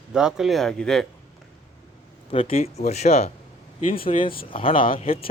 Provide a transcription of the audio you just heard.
ದಾಖಲೆಯಾಗಿದೆ. ಪ್ರತಿ ವರ್ಷ ಇನ್ಸುರೆನ್ಸ್ ಹಣ ಹೆಚ್ಚ.